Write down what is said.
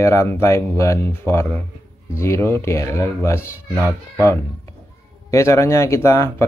Runtime 140 DLL was not found. Oke, caranya kita